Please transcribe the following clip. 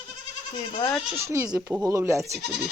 Ти бачиш, лізе по головляці тобі.